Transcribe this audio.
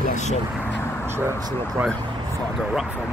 Bless some shirts and I'll probably thought I'd do a wrap for.